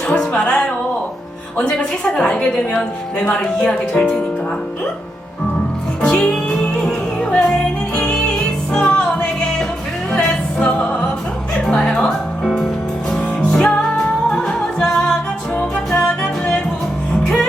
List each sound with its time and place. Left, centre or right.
0.1 s music: centre
2.0 s speech: centre
3.6 s speech: centre
6.1 s music: centre